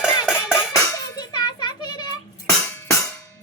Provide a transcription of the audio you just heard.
ચાલ્યા સાથે સીતા સાથે રે.